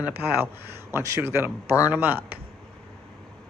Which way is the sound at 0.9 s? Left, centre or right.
Right.